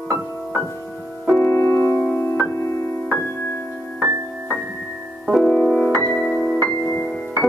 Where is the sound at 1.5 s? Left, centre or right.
Left.